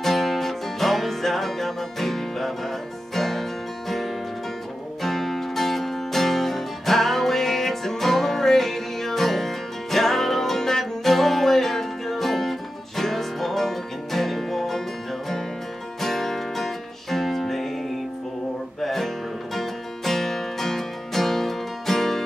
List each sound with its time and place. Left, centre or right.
0.0 s music: centre
5.0 s music: centre
16.0 s music: centre
18.8 s music: centre